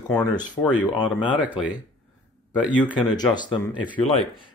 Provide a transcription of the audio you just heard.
Corners for you automatically, but you can adjust them if you like.